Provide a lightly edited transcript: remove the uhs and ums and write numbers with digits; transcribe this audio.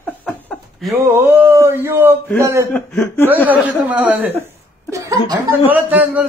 यो हो, यो सही रहेछ त मामाले। हामी त गलत च्यालेन्ज।